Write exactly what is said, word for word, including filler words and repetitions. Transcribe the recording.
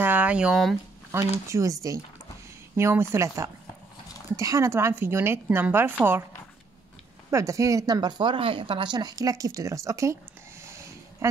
يوم on Tuesday، يوم الثلاثاء. امتحاننا طبعا في unit number four. ببدأ في unit number four هاي طبعا عشان أحكي لك كيف تدرس، okay.